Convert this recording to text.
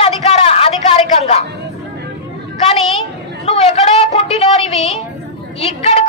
అధికారికంగా. కానీ నువ్వు ఎక్కడో పుట్టినోనివి, ఇక్కడికి.